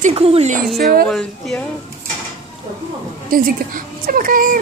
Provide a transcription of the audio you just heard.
¿Viste cómo le hizo? Le volteó. Pensé que se va a caer.